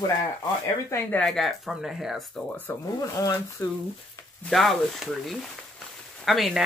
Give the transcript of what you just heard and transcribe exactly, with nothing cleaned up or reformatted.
What I, everything that I got from the hair store. So moving on to Dollar Tree. I mean,